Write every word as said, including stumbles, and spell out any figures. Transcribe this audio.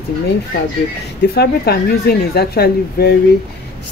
The main fabric. The fabric I'm using is actually very